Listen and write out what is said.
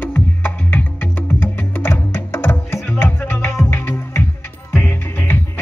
Is you locked it alone?